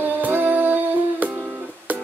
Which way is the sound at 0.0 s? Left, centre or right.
Right.